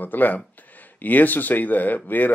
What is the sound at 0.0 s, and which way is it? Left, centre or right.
Speech, left.